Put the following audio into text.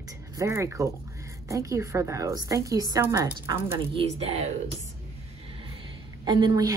Very cool. Thank you for those. Thank you so much. I'm going to use those. And then we